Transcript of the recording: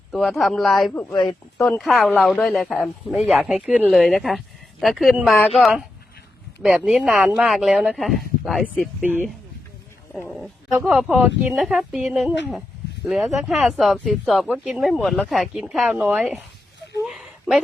ตัวทำลายต้นข้าวเราด้วยเลยค่ะ ไม่อยากให้ขึ้นเลยนะคะ ถ้าขึ้นมาก็แบบนี้นานมากแล้วนะคะ หลายสิบปี แล้วก็พอกินนะคะ ปีนึงอะค่ะเหลือสัก5 สอบ 10 สอบก็กินไม่หมดแล้วค่ะ กินข้าวน้อย ไม่